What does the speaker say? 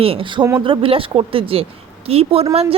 সমুদ্র বিলাস করতে যে কী পরিমাণ।